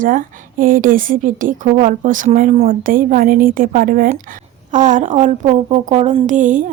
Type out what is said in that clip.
এই রেসিপিটি খুব অল্প সময়ের মধ্যেই বানিয়ে নিতে পারবেন আর অল্প উপকরণ দিয়েই।